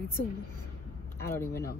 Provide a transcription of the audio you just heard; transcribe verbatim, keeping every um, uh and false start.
Two. I don't even know.